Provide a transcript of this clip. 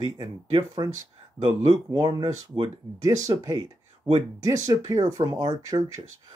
The indifference, the lukewarmness would dissipate, would disappear from our churches.